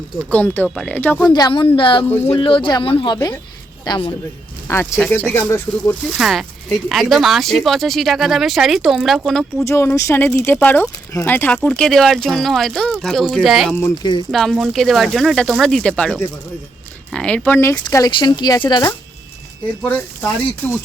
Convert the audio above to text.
কমতেও পারে, যখন যেমন মূল্য যেমন হবে তেমন। আচ্ছা। সেখান থেকে আমরা শুরু করছি। হ্যাঁ, একদম 80-85 টাকা দামের শাড়ি তোমরা কোনো পুজো অনুষ্ঠানে দিতে পারো, মানে ঠাকুরকে দেওয়ার জন্য হয়তো কেউ দেয়, ব্রাহ্মণকে দেওয়ার জন্য এটা তোমরা দিতে পারো। হ্যাঁ, এরপর নেক্সট কালেকশন কি আছে দাদা? এরপরে তারই একটু।